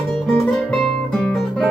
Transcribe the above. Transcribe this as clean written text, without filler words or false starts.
(no speech)